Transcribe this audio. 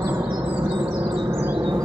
(no speech)